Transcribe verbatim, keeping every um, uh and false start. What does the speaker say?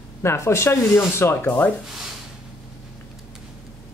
Now if I show you the on-site guide,